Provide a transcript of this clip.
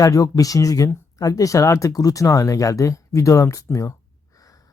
Yok 5. gün. Arkadaşlar, artık rutin haline geldi. Videolarım tutmuyor.